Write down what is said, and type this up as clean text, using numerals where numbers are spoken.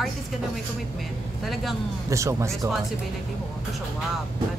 Artist ka na may commitment, talagang The show must go on. Responsibility mo to show up.